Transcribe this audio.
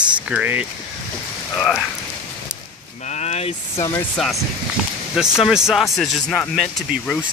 Great. Ugh. My summer sausage. The summer sausage is not meant to be roasted.